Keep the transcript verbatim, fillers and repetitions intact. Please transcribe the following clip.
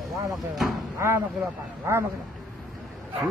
Vamos que vamos, que lo para, vamos que lo.